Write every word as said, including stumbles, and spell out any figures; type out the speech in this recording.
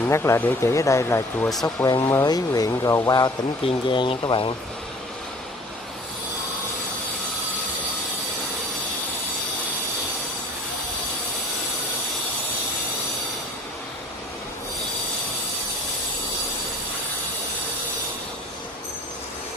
Nhắc lại địa chỉ ở đây là chùa Sóc Quang Mới, huyện Gò Quao, tỉnh Kiên Giang nha các bạn.